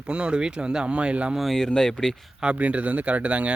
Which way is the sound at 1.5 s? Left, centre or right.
Centre.